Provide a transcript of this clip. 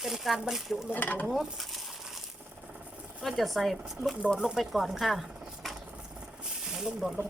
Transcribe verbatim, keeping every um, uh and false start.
เป็นการบรรจุลงถุง ก็จะใส่ลูกโดดลงไปก่อนค่ะ ใส่ลูกโดดลง